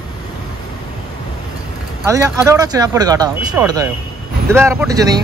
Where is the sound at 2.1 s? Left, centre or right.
Centre.